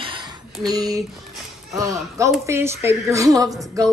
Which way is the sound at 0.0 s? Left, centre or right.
Centre.